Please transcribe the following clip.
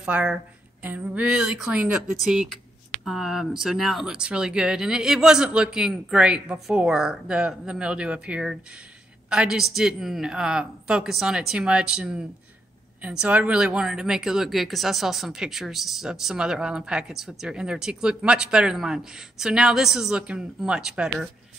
Fire and really cleaned up the teak. So now it looks really good. And it wasn't looking great before the mildew appeared. I just didn't focus on it too much. And so I really wanted to make it look good because I saw some pictures of some other island packets with their teak looked much better than mine. So now this is looking much better.